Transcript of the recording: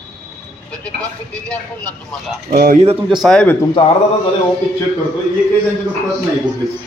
त्याची कॉपी दिली असेल ना तुम्हाला? इथं तुमचे साहेब आहेत, तुमचा अर्धा तास झाले ऑफिस चेक करतोय, एकही त्यांच्याकडे प्रत नाही कुठलीच.